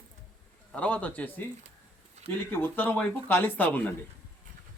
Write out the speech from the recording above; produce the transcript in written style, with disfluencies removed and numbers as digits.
తర్వాత వచ్చేసి వీళ్ళకి ఉత్తరం వైపు ఖాళీ స్థలం ఉందండి.